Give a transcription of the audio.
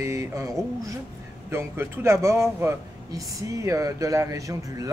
Et un rouge. Donc tout d'abord, ici de la région du